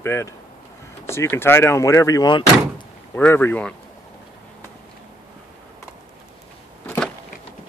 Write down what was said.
Bed. So you can tie down whatever you want, wherever you want.